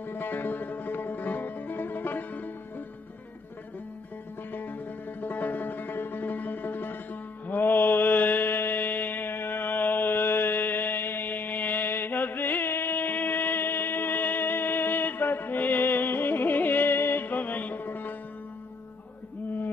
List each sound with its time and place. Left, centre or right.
0.0 s music: left
4.5 s music: left
7.4 s mantra: left